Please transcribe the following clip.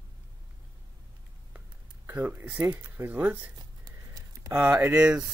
See, for the lens. It is.